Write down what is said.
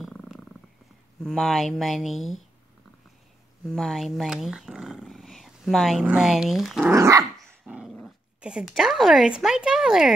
My money. My money. My money. That's a dollar. It's my dollar.